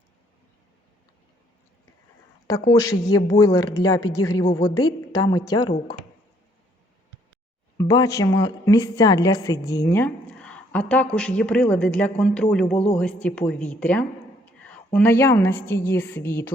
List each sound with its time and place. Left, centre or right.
2.5 s a woman's voice: centre
7.8 s a woman's voice: centre